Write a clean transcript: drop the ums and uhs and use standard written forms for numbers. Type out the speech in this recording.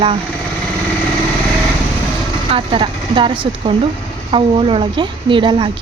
ಆ ಥರ ದಾರ ಸುತ್ತಕೊಂಡು ಆ ಹೋಲೊಳಗೆ ನೀಡಲ್ ಹಾಕಿ.